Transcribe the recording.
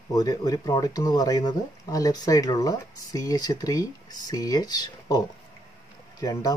ഒരു പ്രോഡക്റ്റ് എന്ന് പറയുന്നത് ആ ലെഫ്റ്റ് സൈഡിലുള്ള CH3CHO. രണ്ടാം.